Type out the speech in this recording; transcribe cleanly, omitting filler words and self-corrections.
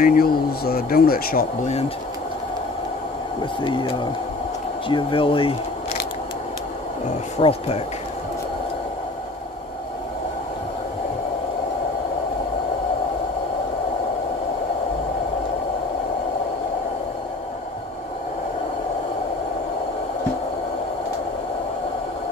Daniel's Donut Shop blend with the Giovelli froth pack.